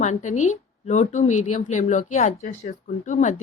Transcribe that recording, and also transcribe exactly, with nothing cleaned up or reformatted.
మంటని లో to medium ఫ్లేమ్లోకి adjust చేసుకుంటూ మధ్య.